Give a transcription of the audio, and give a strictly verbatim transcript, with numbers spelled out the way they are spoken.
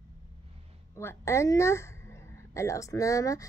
وأن الأصنام.